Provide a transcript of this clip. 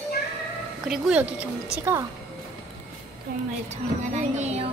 그리고 여기 경치가 정말 장난 아니에요.